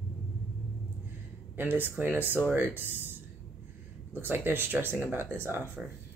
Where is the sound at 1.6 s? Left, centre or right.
Right.